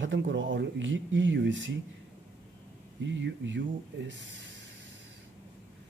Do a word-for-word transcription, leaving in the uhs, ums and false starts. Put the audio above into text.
ख़त्म करो और ये E U S C E U S.